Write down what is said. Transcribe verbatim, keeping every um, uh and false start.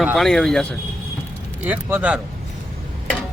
પાણી આવી જશે. એક પધારો.